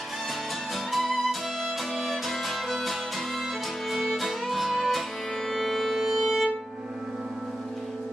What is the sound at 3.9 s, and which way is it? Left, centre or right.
Music, centre.